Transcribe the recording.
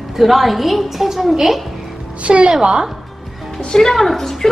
드라이기, 체중계, 실내화. 실내화는 굳이 필요